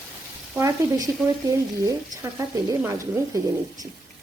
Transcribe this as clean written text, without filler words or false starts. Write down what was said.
কড়াতে বেশি করে তেল দিয়ে ছাঁকা তেলে মাছগুলো ভেজে নিচ্ছি।